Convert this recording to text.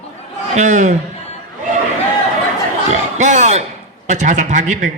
เออ ก็ประชาสัมพันธ์นิดหนึ่ง